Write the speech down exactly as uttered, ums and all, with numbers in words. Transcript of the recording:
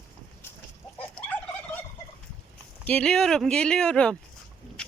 Geliyorum, geliyorum.